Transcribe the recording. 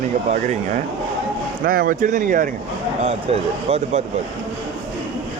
நீங்கள் பார்க்குறீங்க. நான் வச்சுருந்தேன், நீங்கள் யாருங்க? ஆ சரி சரி, பார்த்து பார்த்து பார்த்து.